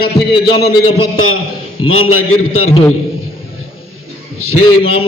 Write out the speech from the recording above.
থেকে জননিরাপত্তা মামলায় গ্রেফতার হই। সেই মামলা।